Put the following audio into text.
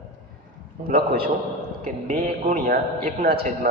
હું લખું છું કે 2 ગુણ્યા 1ના છેદમાં.